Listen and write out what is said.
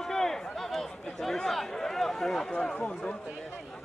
Esta vez juega todo al fondo.